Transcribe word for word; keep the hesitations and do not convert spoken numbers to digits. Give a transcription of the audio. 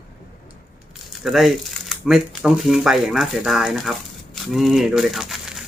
จะได้ไม่ต้องทิ้งไปอย่างน่าเสียดายนะครับ นี่ดูเลยครับ